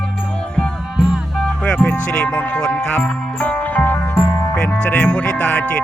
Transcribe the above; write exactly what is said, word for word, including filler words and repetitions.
เพื่อเป็นสิริมงคลครับ เป็นแสดงมุทิตาจิต